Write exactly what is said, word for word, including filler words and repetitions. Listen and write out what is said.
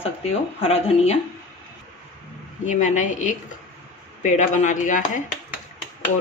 सकते हो हरा धनिया। ये मैंने एक पेड़ा बना लिया है। और।